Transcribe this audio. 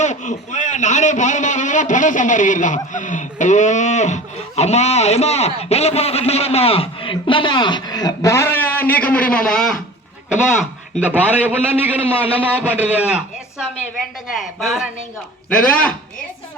நானே பாரமாக பணம் சம்பாதிக்கிறதா? ஐயோ அம்மா, ஏம்மா வெள்ள பணம் கட்டணுங்கிறம்மா. என்னம்மா பாரம் நீக்க முடியுமாமா? ஏம்மா இந்த பாறை எப்படின்னா நீக்கணுமா? என்னம்மா பண்றது? ஏசாமி வேண்டுங்க, பாரம் நீங்க. என்னது?